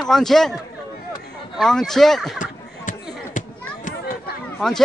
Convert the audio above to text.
往前，往前，往前。